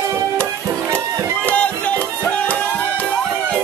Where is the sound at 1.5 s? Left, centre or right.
Left.